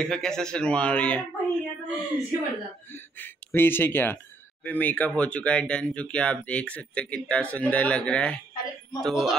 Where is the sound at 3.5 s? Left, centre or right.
Left.